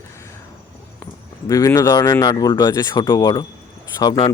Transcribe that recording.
বিভিন্ন ধরনের নাট বল্টু আছে, ছোট বড় সব নাট।